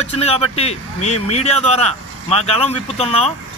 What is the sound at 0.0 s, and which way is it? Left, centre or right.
Speech, centre.